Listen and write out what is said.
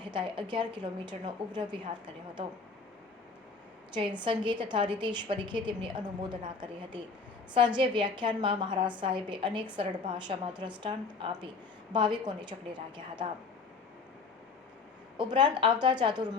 મહેતાએ 11 કિલોમીટરનો ઉગ્ર વિહાર કર્યો હતો. જૈન સંઘે તથા રીતેશ પરીખે તેમની અનુમોદના કરી હતી. સાંજે વ્યાખ્યાનમાં મહારાજ સાહેબે અનેક સરળ ભાષામાં દ્રષ્ટાંત આપી ભાવિકોને જકડી રાખ્યા હતા. ઉપરાંત આવતા ચાતુર્માસ.